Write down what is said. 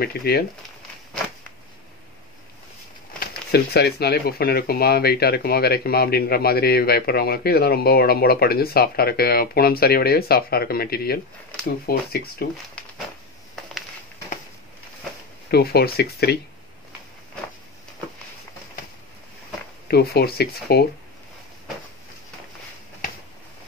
Material. Silk சாரீஸ்னாலே புஃபன் இருக்குமா, வெயிட்டாக இருக்குமா, விரைக்குமா அப்படின்ற மாதிரி பயப்படுறவங்களுக்கு இதெல்லாம் ரொம்ப உடம்போட படிஞ்சு சாஃப்டாக இருக்குது. பூனம் சாரியோடய சாஃப்டாக இருக்குது material. 2462, 2463, 2464.